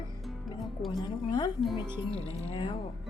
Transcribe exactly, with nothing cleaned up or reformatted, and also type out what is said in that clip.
ไม่ต้องกลัวนะลูกนะแม่ไม่ทิ้งอยู่แล้ว